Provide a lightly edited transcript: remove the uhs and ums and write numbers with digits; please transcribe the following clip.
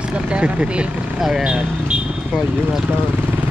The therapy. Oh yeah. Oh, you have to.